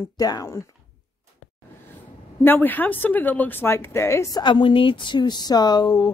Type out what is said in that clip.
Down. Now we have something that looks like this, and we need to sew